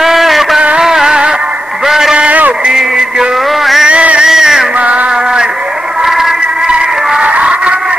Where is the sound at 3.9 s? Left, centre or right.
Right.